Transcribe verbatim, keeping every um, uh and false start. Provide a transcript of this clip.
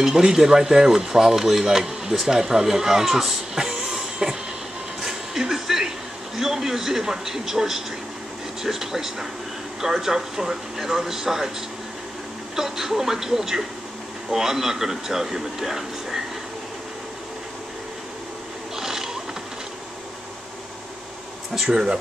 What he did right there would probably, like, this guy probably unconscious. In the city, the old museum on King George Street. It's his place now. Guards out front and on the sides. Don't tell him I told you. Oh, I'm not gonna tell him a damn thing. I screwed it up.